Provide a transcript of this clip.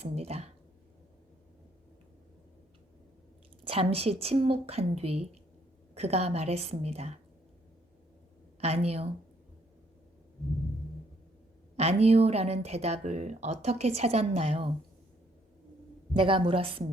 잠시 침묵한 뒤 그가 말했습니다. 아니요. 아니요라는 대답을 어떻게 찾았나요? 내가 물었습니다.